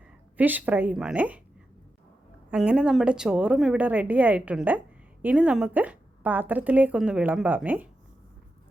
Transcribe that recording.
Fish ഫ്രൈയുമാണേ. അങ്ങനെ നമ്മുടെ ചോറും ഇവിടെ റെഡി ആയിട്ടുണ്ട്. ഇനി നമുക്ക് പാത്രത്തിലേക്കൊന്ന് വിളമ്പാമേ.